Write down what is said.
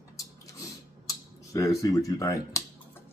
So see what you think.